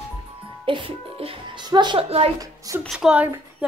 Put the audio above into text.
If smash that like, subscribe.